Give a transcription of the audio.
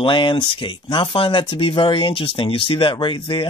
Landscape. Now, I find that to be very interesting. You see that right there?